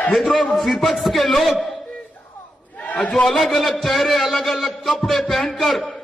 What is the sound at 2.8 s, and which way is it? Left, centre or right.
Speech, left.